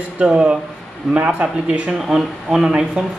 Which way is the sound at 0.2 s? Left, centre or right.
Centre.